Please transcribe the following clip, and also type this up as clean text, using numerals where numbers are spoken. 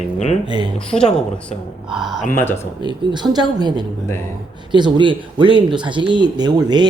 네. 후작업으로 했어요. 안 맞아서. 그러니까 선작업을 해야 되는 거예요. 네. 그래서 우리 원령님도 사실 이 내용을 왜